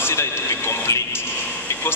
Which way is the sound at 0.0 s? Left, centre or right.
Left.